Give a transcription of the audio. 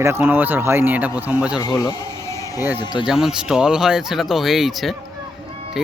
এটা কোনো বছর হয়নি, এটা প্রথম বছর হলো, ঠিক আছে। তো যেমন স্টল হয় সেটা তো হয়েইছে, ঠিক।